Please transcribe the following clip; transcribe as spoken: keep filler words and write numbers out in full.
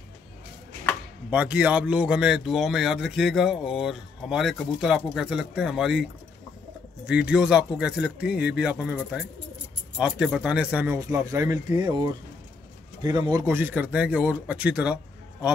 बाकी आप लोग हमें दुआओं में याद रखिएगा और हमारे कबूतर आपको कैसे लगते हैं, हमारी वीडियोस आपको कैसी लगती हैं, ये भी आप हमें बताएं। आपके बताने से हमें हौसला अफजाई मिलती है और फिर हम और कोशिश करते हैं कि और अच्छी तरह। आप।